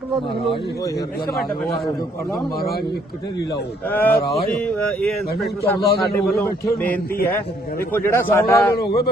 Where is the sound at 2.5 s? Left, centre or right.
Left.